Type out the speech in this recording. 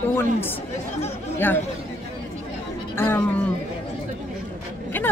Und ja, genau.